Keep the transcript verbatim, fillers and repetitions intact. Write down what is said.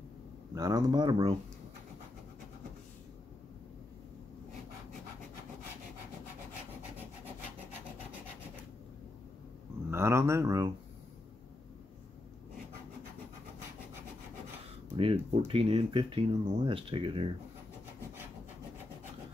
Not on the bottom row. Not on that row. We needed fourteen and fifteen on the last ticket here.